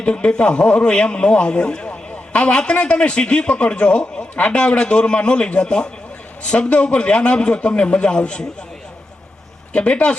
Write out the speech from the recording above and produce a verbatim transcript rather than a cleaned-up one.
બેટા, હોહરો એમ નો આવે. આ વાતને તમે સીધી પકડજો, આડાવડા દોરમાં ન લઈ જતા. શબ્દ ઉપર ધ્યાન આપજો, તમને મજા આવશે. કે બેટા.